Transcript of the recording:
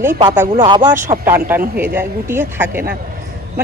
পাতাগুলো আবার সব টান টান হয়ে যায়, গুটিয়ে থাকে না।